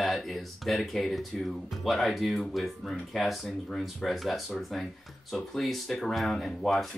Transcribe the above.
That is dedicated to what I do with rune castings, rune spreads, that sort of thing. So please stick around and watch.